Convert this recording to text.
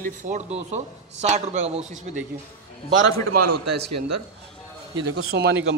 4 260 रुपये का बॉक्स। इसमें देखिए 12 फीट माल होता है इसके अंदर। ये देखो सोमानी।